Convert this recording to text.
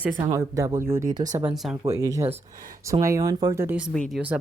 Isang OFW dito sa bansang Croatia. So ngayon, for today's video, sa